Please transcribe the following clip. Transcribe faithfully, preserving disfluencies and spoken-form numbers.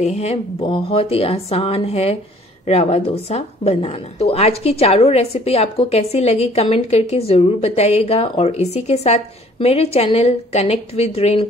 हैं। बहुत ही आसान है रवा डोसा बनाना। तो आज की चारों रेसिपी आपको कैसी लगी कमेंट करके ज़रूर बताइएगा और इसी के साथ मेरे channel connect with rain.